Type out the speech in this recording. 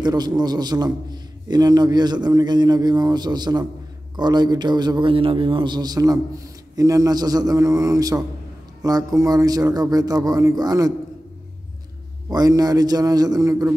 Rasulullah SAW. Inna Nabiya satemene Kanjeng Nabi Muhammad SAW. Kala iku dawuh sapa Kanjeng Nabi Muhammad SAW. Inna nasa satemene manungsa laku marang sira kabeh tabaun iku anut. Wa inna rijalan satemene.